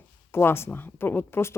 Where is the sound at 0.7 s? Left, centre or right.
Left.